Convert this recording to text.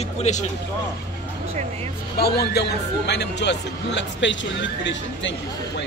Liquidation. What's your name? Buy one, get one free. My name Joseph. Blue Light Special Liquidation. Thank you.